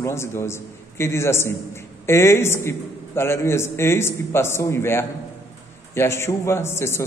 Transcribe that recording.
11 e 12, que diz assim: Eis que, aleluia, eis que passou o inverno e a chuva cessou.